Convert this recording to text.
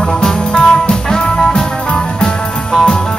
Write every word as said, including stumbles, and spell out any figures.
(no speech)